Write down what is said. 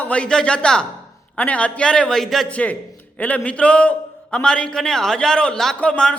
વૈધ જ હતા અને અત્યારે વૈધ જ છે. એટલે મિત્રો, અમારી કને હજારો લાખો માણસો.